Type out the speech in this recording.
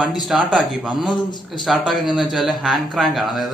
വണ്ടി സ്റ്റാർട്ടാക്കിയപ്പോൾ അന്ന് സ്റ്റാർട്ടാക്കുക വെച്ചാൽ ഹാൻഡ് ക്രാങ്ക് ആണ്. അതായത്